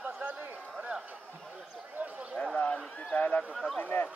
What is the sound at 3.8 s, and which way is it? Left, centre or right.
Speech, left.